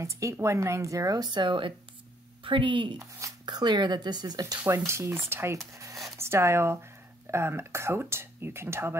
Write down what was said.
It's 8190, so it's pretty clear that this is a 20s type style coat. You can tell by